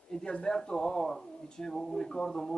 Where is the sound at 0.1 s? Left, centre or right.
Centre.